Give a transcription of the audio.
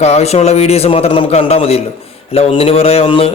ആവശ്യമുള്ള വീഡിയോസ് മാത്രം നമുക്ക് കണ്ടാൽ മതിയല്ലോ. അല്ല ഒന്നിന് പുറകെ ഒന്ന്.